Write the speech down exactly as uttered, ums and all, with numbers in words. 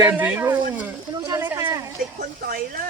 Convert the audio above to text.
สีม่วง คุณลุงเชิญเลยค่ะ ติดคนต่อยเลย